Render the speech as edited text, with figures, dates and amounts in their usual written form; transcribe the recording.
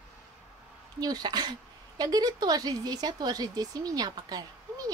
Нюша, я говорю, тоже здесь, я тоже здесь, и меня покажи. И меня.